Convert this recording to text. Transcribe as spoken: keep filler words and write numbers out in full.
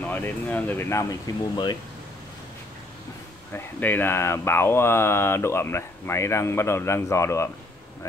Nói đến người Việt Nam mình khi mua mới. Đây là báo độ ẩm này, máy đang bắt đầu đang dò độ ẩm. Đấy.